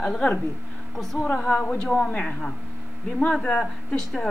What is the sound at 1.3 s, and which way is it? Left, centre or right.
Speech, centre.